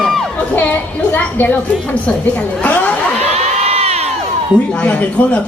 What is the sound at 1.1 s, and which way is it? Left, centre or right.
A man's voice, centre.